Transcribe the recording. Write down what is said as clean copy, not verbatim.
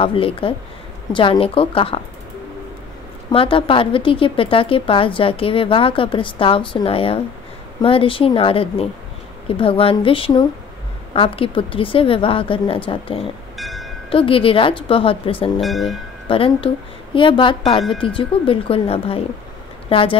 लेकर जाने को कहा। माता पार्वती के पिता के पास जाके विवाह का प्रस्ताव सुनाया महर्षि नारद ने कि भगवान विष्णु आपकी पुत्री से विवाह करना चाहते हैं। तो गिरिराज बहुत प्रसन्न हुए, परंतु यह बात पार्वती जी को बिल्कुल न भाई। राजा।